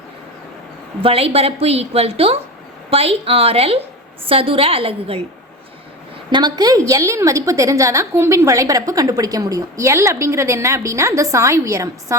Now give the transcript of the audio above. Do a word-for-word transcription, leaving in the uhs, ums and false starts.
வளைபரப்பு equal to by RL சதுர அலகுகள். நமக்கு எல்லின் மதிப்பு தெரிஞ்சாதான் கூம்பின் வளைபரப்பு கண்டுபிடிக்க முடியும். எல் அப்படிங்கிறது என்ன அப்படின்னா அந்த சாய் உயரம்.